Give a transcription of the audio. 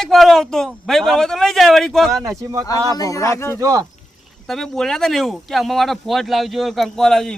એક વાળો આવતો ભાઈ બરાબર તો લઈ જાય વળી કોક. આ નસીબમાં કાળા ભમરા જ છે જો. તમે બોલ્યા હતા ને એવું કે અમારા માટે ફોટ લાવજો, કંકો લાવજો.